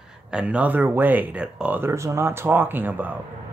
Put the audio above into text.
Another way that others are not talking about.